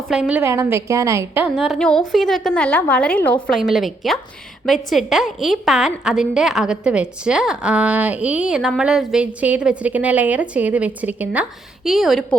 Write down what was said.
ഫ്ലെയിമിൽ വേണം വെക്കാനായിട്ട്. എന്ന് പറഞ്ഞാൽ ഓഫ് ചെയ്ത് വെക്കുന്നതല്ല, വളരെ ലോ ഫ്ലെയിമിൽ വെക്കുക. വെച്ചിട്ട് ഈ പാൻ അതിന്റെ അകത്ത് വെച്ച് ഈ നമ്മൾ ചെയ്ത് വെച്ചിരിക്കുന്ന ലെയർ ചെയ്ത് വെച്ചിരിക്കുന്ന ഈ ഒരു